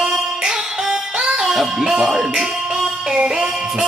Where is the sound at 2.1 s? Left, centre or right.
Centre.